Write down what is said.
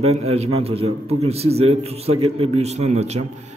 Ben Ercüment Hoca. Bugün sizlere tutsak etme büyüsünü anlatacağım.